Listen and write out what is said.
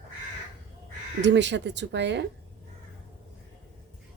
ডিমের সাথে চুপাইয়ে।